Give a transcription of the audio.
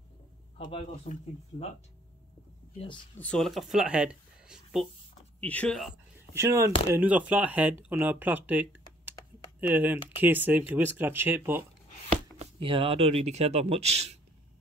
Have I got something flat? Yes, so like a flat head, but you shouldn't use a flat head on a plastic casing, you can scratch it, but yeah, I don't really care that much.